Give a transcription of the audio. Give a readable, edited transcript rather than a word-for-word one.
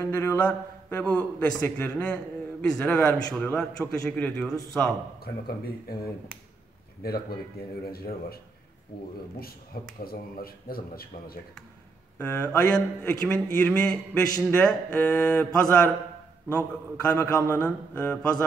Gönderiyorlar ve bu desteklerini bizlere vermiş oluyorlar. Çok teşekkür ediyoruz. Sağ olun. Kaymakam Bey, merakla bekleyen öğrenciler var. Bu burs hak kazananlar ne zaman açıklanacak? Ayın Ekim'in 25'inde Pazar Kaymakamlığı'nın Pazar.